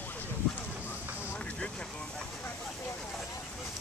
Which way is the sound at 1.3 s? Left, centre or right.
Left.